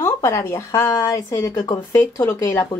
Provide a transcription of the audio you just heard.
Para viajar, ese es el concepto, lo que la